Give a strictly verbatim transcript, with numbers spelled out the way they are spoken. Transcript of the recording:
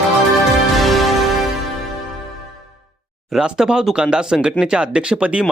रास्तभाव दुकानदार संघटनेच्या अध्यक्षपदी.